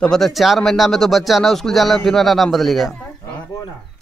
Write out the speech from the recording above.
तो बता 4 महीना में तो बच्चा ना स्कूल जाना, फिर मेरा नाम बदलेगा।